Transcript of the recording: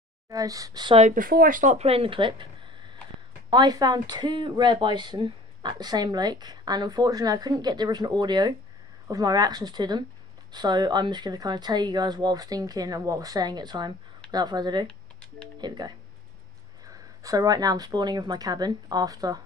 Guys, so before I start playing the clip, I found two rare bison at the same lake, and unfortunately I couldn't get the original audio of my reactions to them, so I'm just going to kind of tell you guys what I was thinking and what I was saying at the time. Without further ado, here we go. So right now I'm spawning with my cabin after